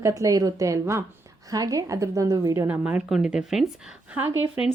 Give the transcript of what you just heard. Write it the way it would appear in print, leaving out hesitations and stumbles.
ಕತ್ಲೆ ಇರುತ್ತೆ ಅಲ್ವಾ, ಹಾಗೆ ಅದ್ರದ್ದೊಂದು ವೀಡಿಯೋನ ಮಾಡ್ಕೊಂಡಿದ್ದೆ ಫ್ರೆಂಡ್ಸ್. ಹಾಗೆ ಫ್ರೆಂಡ್ಸ್.